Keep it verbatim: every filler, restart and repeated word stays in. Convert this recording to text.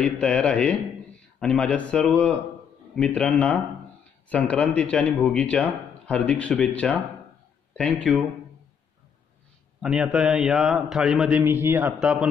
तयार आहे आणि माझ्या सर्व मित्रांना संक्रांतीच्या आणि भोगीच्या हार्दिक शुभेच्छा. Thank you. आणि आता या थाळीमध्ये मी ही आत्ता आपण.